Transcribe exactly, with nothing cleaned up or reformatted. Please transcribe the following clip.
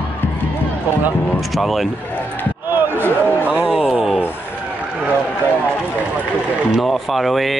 Oh, it's travelling. Oh! Not far away.